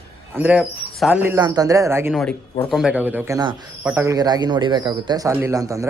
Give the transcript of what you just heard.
ಅಂದರೆ ಸಾಲಿಲ್ಲ ಅಂತಂದರೆ ರಾಗಿನೂ ಹೊಡ್ಕೊಬೇಕಾಗುತ್ತೆ, ಓಕೆನಾ? ಪಟ್ಟಗಳಿಗೆ ರಾಗಿನೂ ಹೊಡಿಬೇಕಾಗುತ್ತೆ ಸಾಲಿಲ್ಲ ಅಂತಂದರೆ.